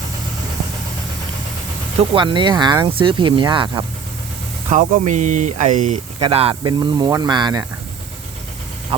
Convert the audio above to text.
ทุกวันนี้หาหนังสือพิมพ์ยากครับ เขาก็มีไอ้กระดาษเป็นม้วนๆมาเนี่ย เอา